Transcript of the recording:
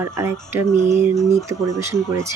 আর একটা মেয়ে নৃত্য পরিবেশন করেছে।